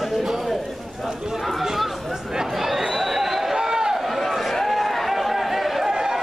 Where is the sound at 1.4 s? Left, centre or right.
Centre.